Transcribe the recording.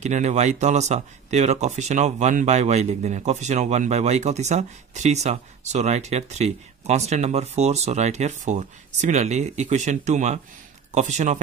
किनभने y तल छ, त्यही भएर coefficient of 1 by y लेख्दैन। Coefficient of 1 by y कति छ? 3 छ। So write here 3. Constant number 4, so write here 4. Similarly, equation 2 मा coefficient of